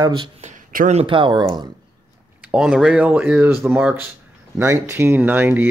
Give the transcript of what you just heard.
Turn the power on. On the rail is the Marx 1990.